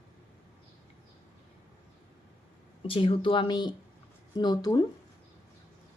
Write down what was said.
যেহেতু আমি নতুন।